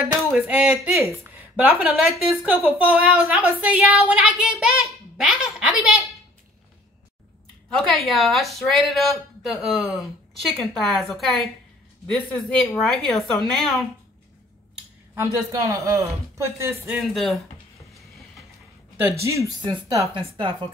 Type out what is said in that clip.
Do is add this. But I'm gonna let this cook for 4 hours. I'm gonna see y'all when I get back. Bye. I'll be back. Okay, y'all, I shredded up the chicken thighs, okay? This is it right here. So now I'm just gonna put this in the juice and stuff.